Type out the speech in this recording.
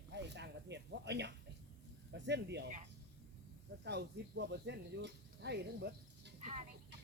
ไทยต่างประเทศเพราะเอาเนี่ย เปอร์เซ็นต์เดียว ก็90 กว่าเปอร์เซ็นต์อยู่ไทยทั้งเบิด